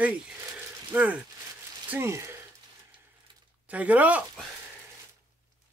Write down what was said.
8, 9, 10. Take it up.